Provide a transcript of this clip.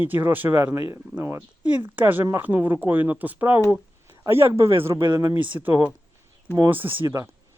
Ті гроші верне. От. І каже, махнув рукою на ту справу. А як би ви зробили на місці того мого сусіда?